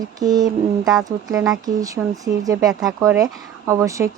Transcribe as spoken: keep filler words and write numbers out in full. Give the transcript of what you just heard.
কি দাঁত উঠলে নাকি শুনছি যে ব্যথা করে, অবশ্যই।